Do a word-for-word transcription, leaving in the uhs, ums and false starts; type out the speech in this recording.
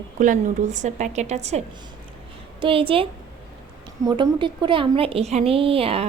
অনেকগুলো নুডলসের প্যাকেট আছে। তো এই যে মোটামুটি করে আমরা এখানেই।